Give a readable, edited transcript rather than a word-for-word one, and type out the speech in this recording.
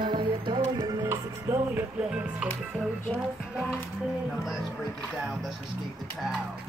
Now let's break it down, let's escape the crowd.